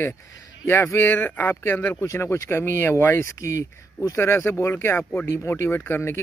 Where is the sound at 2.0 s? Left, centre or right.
Left.